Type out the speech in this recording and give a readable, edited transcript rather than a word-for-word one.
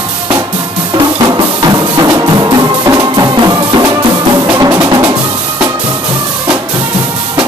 (no speech)